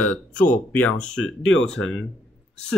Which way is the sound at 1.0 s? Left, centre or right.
Centre.